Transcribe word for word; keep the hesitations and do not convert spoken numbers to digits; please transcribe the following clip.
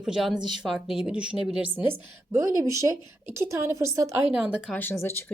Yapacağınız iş farklı gibi düşünebilirsiniz. Böyle bir şey, iki tane fırsat aynı anda karşınıza çıkacak.